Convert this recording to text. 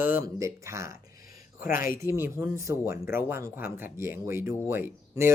มเด็ดขาด ใครที่มีหุ้นส่วนระวังความขัดแย้งไว้ด้วยใน